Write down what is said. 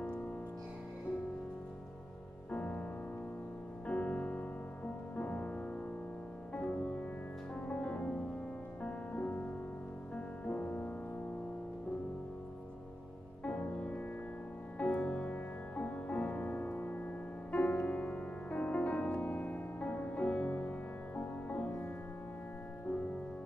(no speech)